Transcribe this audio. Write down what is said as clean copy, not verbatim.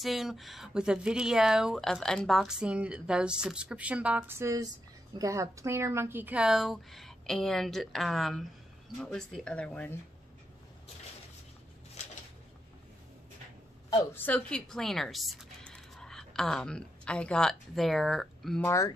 Soon with a video of unboxing those subscription boxes. I think I have Planner Monkey Co. And what was the other one? Oh, SoCute Planners. I got their March.